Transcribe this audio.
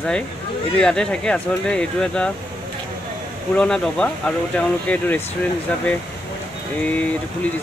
যায়। এইটো ইয়াতে থাকে। আচলতে এইটো এটা পুৰণা দবা আৰু তেওঁলোকে এইটো ৰেষ্টুৰেণ্ট হিচাপে এইটো খুলি দিছে।